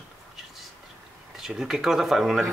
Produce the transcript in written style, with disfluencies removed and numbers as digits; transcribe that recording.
Cioè, che cosa fai? Una